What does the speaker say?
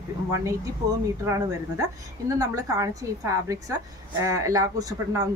180 per metre ആണ് വരുന്നത്. ഇന്ന് നമ്മൾ കാണിച്ച ഈ ഫാബ്രിക്സ് എല്ലാവർക്കും ഇഷ്ടപ്പെട്ടുണ്ടാവും.